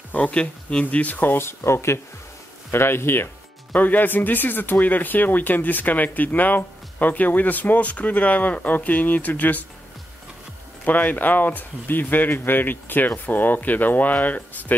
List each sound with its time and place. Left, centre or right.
0.1 s speech: left
1.6 s speech: left
3.7 s speech: left
10.9 s speech: left